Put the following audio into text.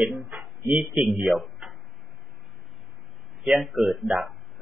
เห็นมีสิ่งเดียว เพียงเกิดดับ